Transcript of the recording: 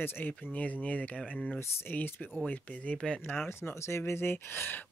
It's open years and years ago, and it used to be always busy, but now it's not so busy.